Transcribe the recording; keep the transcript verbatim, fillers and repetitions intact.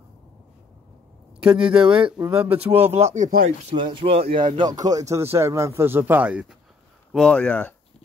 Can you do it? Remember to overlap your pipe slits, won't you? And not cut it to the same length as the pipe, won't you?